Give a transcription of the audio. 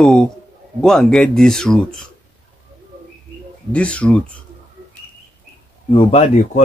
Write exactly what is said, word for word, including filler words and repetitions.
So go and get this root. This root, Yoruba dey call.